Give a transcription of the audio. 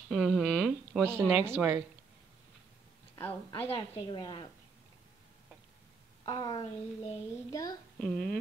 Mm-hmm. What's the next word? Oh, I gotta figure it out. Arleda.